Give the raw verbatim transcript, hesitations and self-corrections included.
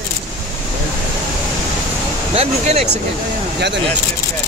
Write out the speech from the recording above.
Ma'am रुके ना एक सेकेंड, ज़्यादा नहीं।